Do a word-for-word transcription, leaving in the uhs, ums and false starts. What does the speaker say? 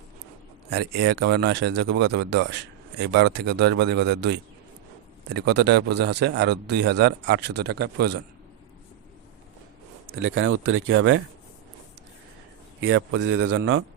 আর এক আমরা নয় সাথে যোগ করবো কত হবে? দশ। এই বারো থেকে দশ বাদে কত? দুই। তাহলে কত টাকা প্রয়োজন আছে? আরও দুই হাজার আটশত টাকা প্রয়োজন। তাহলে এখানে উত্তরে কী হবে? ক্রীড়া প্রতিযোগিতার জন্য।